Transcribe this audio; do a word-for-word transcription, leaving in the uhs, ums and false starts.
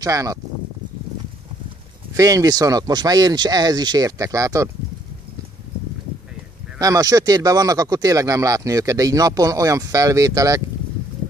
Bocsánat. Fényviszonok, most már én is ehhez is értek, látod? Nem, ha a sötétben vannak, akkor tényleg nem látni őket, de így napon olyan felvételek.